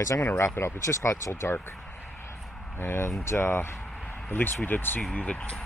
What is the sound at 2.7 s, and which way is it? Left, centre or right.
Speech, left.